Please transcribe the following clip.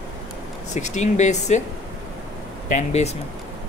16 base से 10 base में।